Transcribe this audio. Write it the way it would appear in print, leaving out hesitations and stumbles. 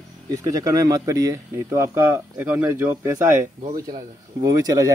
इसके चक्कर में मत पड़िए, नहीं तो आपका अकाउंट में जो पैसा है वो भी चला जाए, वो भी चला जाए।